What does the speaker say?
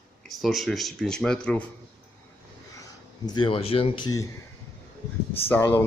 135 metrów, dwie łazienki, salon.